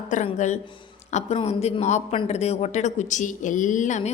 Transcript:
பாத்திரங்கள், அப்புறம் வந்து மாப் பண்ணுறது, ஒட்டடை குச்சி எல்லாமே.